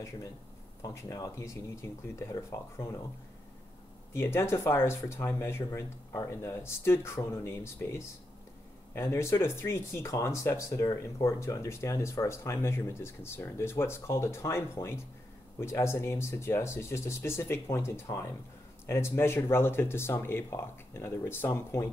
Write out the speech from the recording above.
Measurement functionalities, you need to include the header file chrono. The identifiers for time measurement are in the std chrono namespace. And there's sort of three key concepts that are important to understand as far as time measurement is concerned. There's what's called a time point, which, as the name suggests, is just a specific point in time. And it's measured relative to some epoch. In other words, some point.